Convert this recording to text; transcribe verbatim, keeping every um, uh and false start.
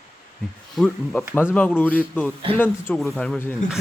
네. 우리, 마- 마지막으로 우리 또 탤런트 쪽으로 닮으신.